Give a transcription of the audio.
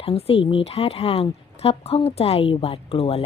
ทั้งสี่มีท่าทางคับข้องใจหวาดกลัว